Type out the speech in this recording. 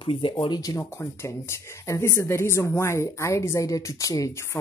With the original content. And this is the reason why I decided to change from.